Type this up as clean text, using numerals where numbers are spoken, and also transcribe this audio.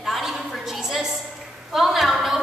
Not even for Jesus? Well now, no.